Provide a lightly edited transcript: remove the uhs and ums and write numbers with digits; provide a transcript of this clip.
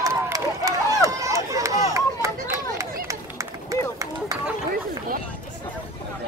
Where's his